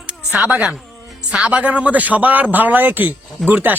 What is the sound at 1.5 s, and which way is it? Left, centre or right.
A man's voice, right.